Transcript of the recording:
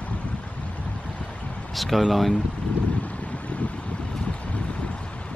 Skyline.